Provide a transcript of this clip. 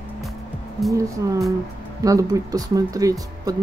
Не знаю. Надо будет посмотреть под.